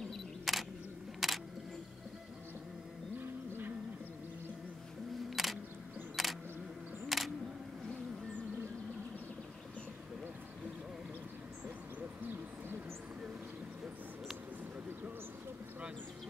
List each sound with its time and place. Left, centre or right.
0.5 s single-lens reflex camera: centre
5.3 s single-lens reflex camera: centre